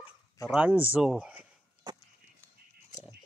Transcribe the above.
Ranzo.